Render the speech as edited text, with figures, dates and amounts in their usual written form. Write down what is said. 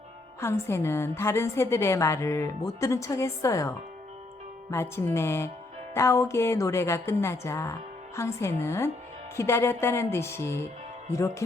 황새는 다른 새들의 말을 못 들은 척했어요. 마침내 따오기의 노래가 끝나자 황새는 기다렸다는 듯이 이렇게.